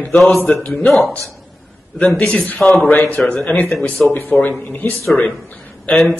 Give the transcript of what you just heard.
those that do not, then this is far greater than anything we saw before in history. And